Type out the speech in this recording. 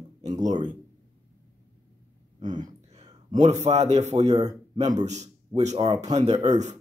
in glory. Mortify therefore your members which are upon the earth,